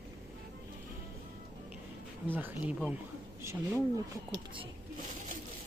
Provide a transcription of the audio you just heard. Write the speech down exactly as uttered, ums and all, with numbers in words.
За хлібом. Шановні покупці.